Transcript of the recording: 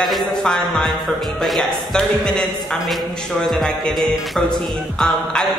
That is a fine line for me, but yes, 30 minutes, I'm making sure that I get in protein. I